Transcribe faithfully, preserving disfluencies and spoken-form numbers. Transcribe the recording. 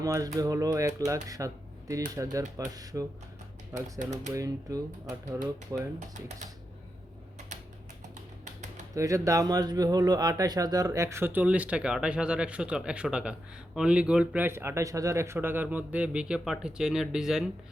আসবে হলো এক লাখ সাতত্রিশ হাজার পাঁচশো ভাগ ছিয়ানব্বই ইন্টু আঠারো পয়েন্ট সিক্স। তো এটার দাম আসবে হলো আঠাশ হাজার একশো চল্লিশ টাকা, আঠাশ হাজার একশো একশো টাকা। Only gold price আঠাশ হাজার একশো টাকার মধ্যে বিকে পাঠি চেইনের ডিজাইন।